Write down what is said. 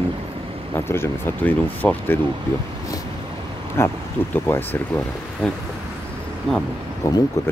L'altro giorno mi ha fatto venire un forte dubbio. Ah, tutto può essere, guarda. Vabbè, comunque.